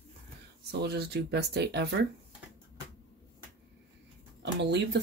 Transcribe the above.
So we'll just do best day ever. I'm gonna leave the